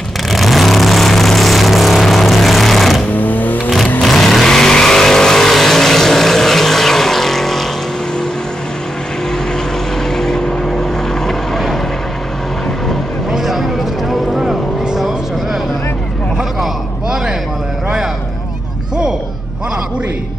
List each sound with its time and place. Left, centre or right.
0.3 s vehicle: centre
3.2 s vehicle: left
4.0 s vehicle: centre
10.1 s vehicle: centre
13.3 s vehicle: centre